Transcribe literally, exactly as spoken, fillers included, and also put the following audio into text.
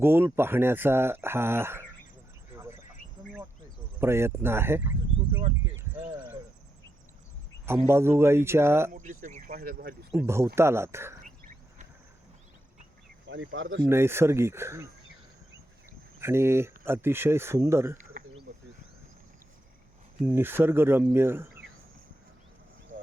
गोल पाहण्याचा हा प्रयत्न आहे. अंबाजोगाईच्या भोवतालात नैसर्गिक आणि अतिशय सुंदर निसर्गरम्य.